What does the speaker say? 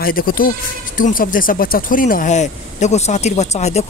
है। देखो तो तुम सब जैसा बच्चा थोड़ी ना है, देखो शातिर बच्चा है देखो।